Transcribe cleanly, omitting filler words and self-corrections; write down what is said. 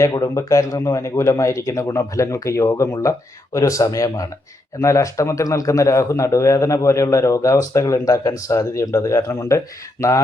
കുടുംബക്കാരിൽ നിന്നും അനുകൂലമായിരിക്കുന്ന ഗുണഫലങ്ങൾക്ക് യോഗമുള്ള ഒരു സമയമാണ്. എന്നാൽ അഷ്ടമത്തിൽ നിൽക്കുന്ന രാഹു നടുവേദന പോലെയുള്ള രോഗാവസ്ഥകൾ ഉണ്ടാക്കാൻ സാധ്യതയുണ്ട്. അത് കാരണം കൊണ്ട്